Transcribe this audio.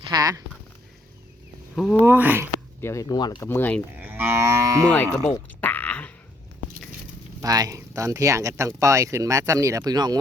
คะ โอ้ย เดี๋ยวเห็นงัวแล้วก็เมื่อย เมื่อยกระโบกตา ไป ตอนเที่ยงก็ต้องปล่อยขึ้นมาส่ำนี้แหละพี่น้อง